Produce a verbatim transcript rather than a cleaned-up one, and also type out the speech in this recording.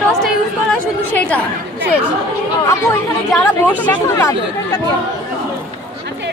ওয়াশটা use করা হয় শুধু সেটা শেষ। আপু, এখানে যারা বসছে শুধু তাদের।